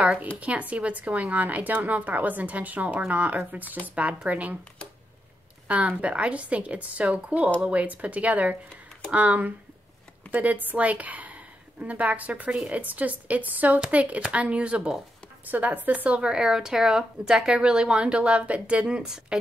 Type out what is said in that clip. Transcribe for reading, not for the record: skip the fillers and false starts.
Dark. You can't see what's going on. I don't know if that was intentional or not, or if it's just bad printing. But I just think it's so cool the way it's put together. But it's like, and the backs are pretty, it's just, it's so thick, it's unusable. So that's the Silver Arrow Tarot deck I really wanted to love, but didn't. I